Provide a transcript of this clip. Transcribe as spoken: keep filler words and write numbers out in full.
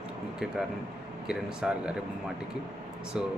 ముఖ్య కారణం కిరణ్ సార్ గారే ముమ్మాటికి. సో.